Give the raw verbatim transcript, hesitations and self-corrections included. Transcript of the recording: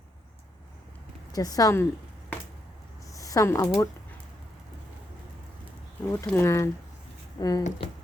จะซ่อม ซ่อมอาวุธ อาวุธทำงาน เออ